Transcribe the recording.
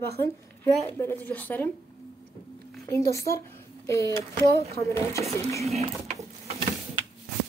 Baxın və belə də göstərim. İndi dostlar, pro kameraya keçirik.